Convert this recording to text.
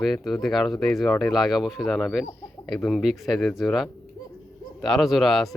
তো যদি কারো যদি এই জোড়াটাই লাগে অবশ্যই জানাবেন, একদম বিগ সাইজের জোড়া। তো আরও জোড়া আছে।